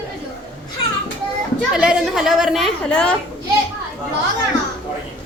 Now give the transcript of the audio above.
എല്ലാവരും ഒന്ന് ഹലോ പറഞ്ഞേ. ഹലോ.